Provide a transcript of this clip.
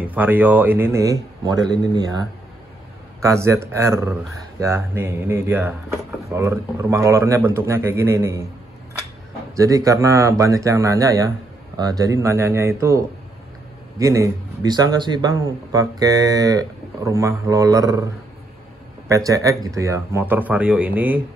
Vario ini nih, model ini nih ya, KZR ya. Nih, ini dia roller, rumah rollernya bentuknya kayak gini nih. Jadi karena banyak yang nanya ya, jadi nanyanya itu gini, bisa nggak sih bang pakai rumah roller PCX gitu ya, motor Vario ini.